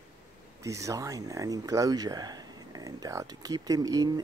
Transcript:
design an enclosure and how to keep them in.